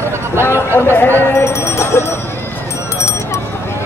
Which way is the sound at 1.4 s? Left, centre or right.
Left.